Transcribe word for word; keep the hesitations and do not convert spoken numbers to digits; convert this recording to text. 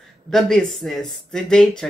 The business, the data.